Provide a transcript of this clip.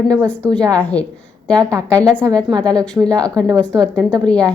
वस्तू ज्या आहेत त्या टाकायलाच हव्यात. माता लक्ष्मीला अखंड वस्तू अत्यंत प्रिय आहे.